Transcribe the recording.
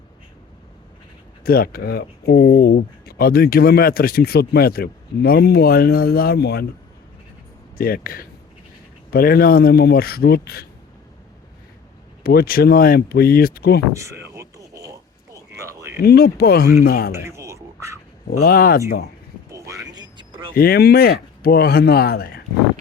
Так, о, 1 кілометр 700 метрів. Нормально, нормально. Так. Переглянемо маршрут. Починаємо поїздку. Все готово. Погнали. Ну, погнали. Ліворуч. Ладно. Поверніть праворуч. І ми погнали.